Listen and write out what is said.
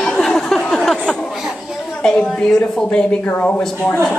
A beautiful baby girl was born to